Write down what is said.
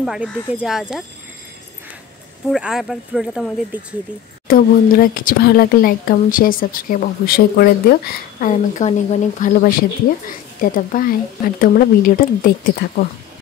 বাড়ির দিকে যাওয়া যাক, পুরো আবার পুরোটা তোমাদের দেখিয়ে দিই। তো বন্ধুরা, কিছু ভালো লাগলে like, comment, share, subscribe অবশ্যই করে দিও, আর আমাকে অনেক অনেক ভালোবাসা দিও। Tata, by. আর তোমরা ভিডিওটা দেখতে থাকো।